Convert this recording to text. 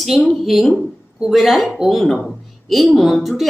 শ্রীং হিং কুবেরায় ওং নম। এই মন্ত্রটি।